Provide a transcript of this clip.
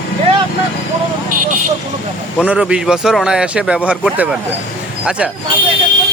এ আপনার 15-20 বছর কোনো ব্যাপার। 15-20 বছর অনায়াসে ব্যবহার করতে পারবে। আচ্ছা। মাঝে এক একবার।